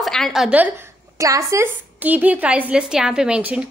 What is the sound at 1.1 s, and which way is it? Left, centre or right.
Speech, right.